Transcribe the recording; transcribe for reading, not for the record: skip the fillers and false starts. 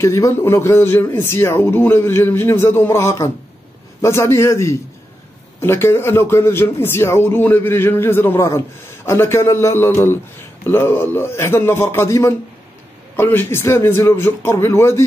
كذبا، وأنه كان رجال الإنس يعودون برجال الجن فزادهم رهقا. ما تعني هذه؟ أنه كان رجال الإنس يعودون برجال الجن فزادهم رهقا، أن كان إحدى النفر قديما قبل مجيء الإسلام ينزل قرب الوادي.